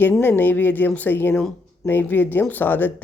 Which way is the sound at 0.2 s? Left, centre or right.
Left.